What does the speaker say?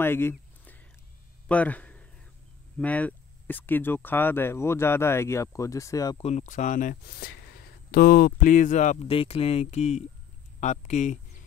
आएगी, पर मैं इसकी जो खाद है वो ज़्यादा आएगी आपको, जिससे आपको नुकसान है। तो प्लीज़ आप देख लें कि आपकी।